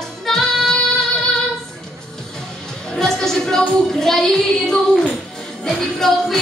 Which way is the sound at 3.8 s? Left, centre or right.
Centre.